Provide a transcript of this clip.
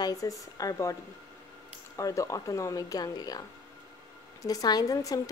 Our body or the autonomic ganglia. The signs and symptoms.